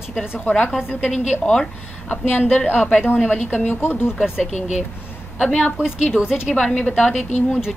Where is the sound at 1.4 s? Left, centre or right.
Centre.